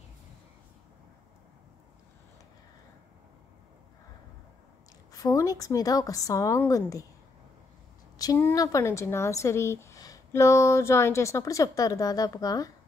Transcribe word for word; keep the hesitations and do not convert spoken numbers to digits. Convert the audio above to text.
Phonics మీద ఒక song ఉంది. చిన్నప్పటి నుంచి నర్సరీలో జాయిన్ చేసినప్పుడు చెప్తారు దాదాపుగా.